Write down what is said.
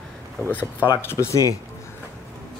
Só pra falar que, tipo assim,